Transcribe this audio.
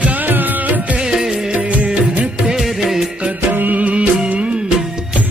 गाते हैं तेरे कदम।